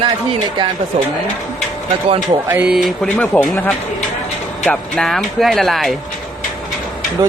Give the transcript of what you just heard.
หน้าที่ในการผสม ตะกอนผงไอโพลิเมอร์ผงนะครับ กับน้ำเพื่อให้ละลาย โดย